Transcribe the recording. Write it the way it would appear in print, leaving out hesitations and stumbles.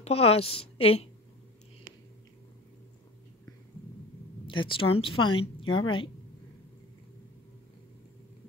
Paws, eh? That storm's fine. You're all right.